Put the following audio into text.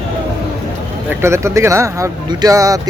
1টা 1:30টার দিকে না, আর 2টা।